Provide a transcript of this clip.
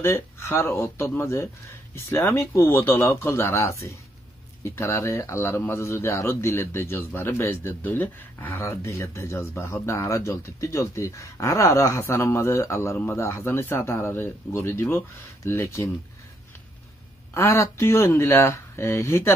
De hár ottót mazé Islami kuwot ola ókkol zará asé, ítarare Allar mazé zodi aró diler de jozbare bec der dóile, añárar diler de jozba hoódde añára zoltittú zolti, añára aró hasanor mazé, Allar mazé hasanir sáñte añárare gorí dibo. Lekin añárattú yó endilla, hítara